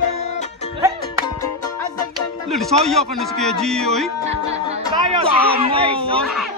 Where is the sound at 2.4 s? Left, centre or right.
Centre.